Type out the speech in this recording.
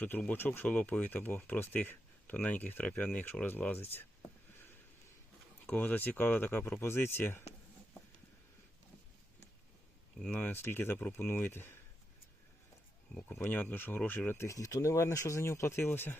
Трубочок, що лопають, або простих тоненьких трап'яних, що розлазиться. Кого зацікавила така пропозиція, знаю, скільки запропонуєте. Бо понятно, що гроші вже тих ніхто не верне, що за нього платилося.